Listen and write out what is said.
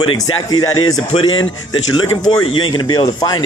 What exactly that is to put in that you're looking for, you ain't gonna be able to find it.